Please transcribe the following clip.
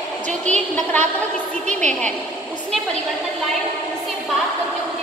जो कि एक नकारात्मक स्थिति में है उसमें परिवर्तन लाए, उनसे बात करके उनके।